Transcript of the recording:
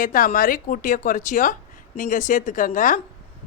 ஏற்ற மாதிரி கூட்டியோ குறைச்சியோ நீங்கள் சேர்த்துக்கோங்க.